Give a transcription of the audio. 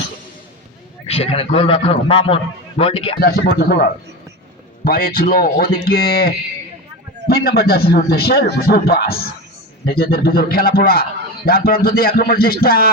সেখানে গোলরক্ষক মামুন বলটিকে জার্সি পর্যন্ত বাড়িয়েছিল ওদিকে 3 নম্বর জার্সির উদ্দেশ্যে পাস, নিজেদের ভিতর খেলা পড়া, ডান প্রান্ত দিয়ে আক্রমণের চেষ্টা।